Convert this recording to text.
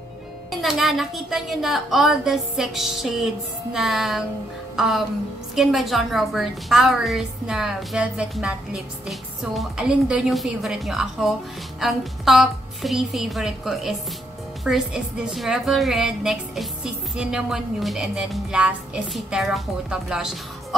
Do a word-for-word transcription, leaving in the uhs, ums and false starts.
Yun na nga, nakita nyo na all the six shades ng um, Skin by John Robert Powers na Velvet Matte Lipstick. So, alin doon yung favorite nyo? Ako, ang top three favorite ko is, first is this Rebel Red, next is si Cinnamon Nude, and then last is si Terracotta Blush.